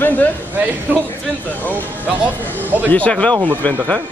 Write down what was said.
20? Nee, 120. Oh. Ja, of ik Je zegt wel 120, hè?